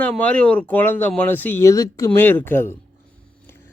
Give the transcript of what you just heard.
மாதிரி ஒரு குழந்த மனசு எதுக்குமே இருக்காது.